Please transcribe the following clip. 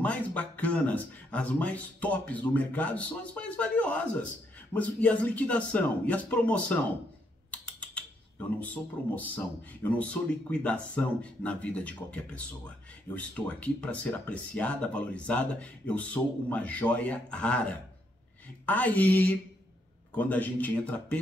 Mais bacanas, as mais tops do mercado são as mais valiosas. Mas e as liquidação? E as promoção? Eu não sou promoção, eu não sou liquidação na vida de qualquer pessoa. Eu estou aqui para ser apreciada, valorizada, eu sou uma joia rara. Aí, quando a gente entra